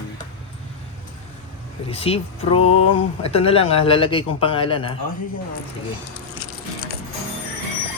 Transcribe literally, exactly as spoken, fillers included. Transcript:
Receive from... Ito na lang ah, lalagay kong pangalan ah. Oh, sige. Sige.